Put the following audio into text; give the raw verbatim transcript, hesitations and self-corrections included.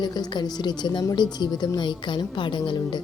ക്കനുസരിച്ച് നമ്മുടെ ജീവിതം നയിക്കാനും പാഠങ്ങളുണ്ട്.